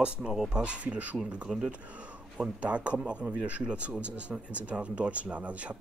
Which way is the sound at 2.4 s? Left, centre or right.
Right.